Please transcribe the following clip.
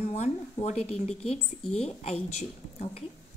1, what it indicates? Aij. Okay.